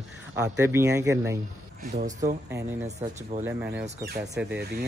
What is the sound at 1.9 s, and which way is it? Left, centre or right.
Speech, centre.